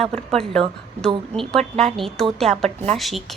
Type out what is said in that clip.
पडलं. दोन्ही बटणांनी तो त्या बटणाशी.